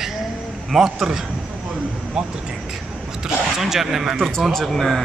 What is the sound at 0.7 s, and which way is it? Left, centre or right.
Speech, centre.